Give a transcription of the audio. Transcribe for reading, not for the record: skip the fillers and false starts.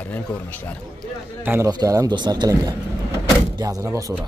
Ham ko'rinishlari. Tonirovkalar ham do'stlar qilingan. Gazini bosaveradi.